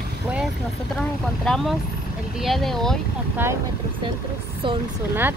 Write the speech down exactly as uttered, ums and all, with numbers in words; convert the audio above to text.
Pues nosotros nos encontramos el día de hoy acá en Metrocentro Sonsonate.